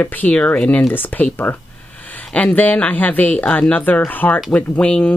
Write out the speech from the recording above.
Here and in this paper. And then I have another heart with wings.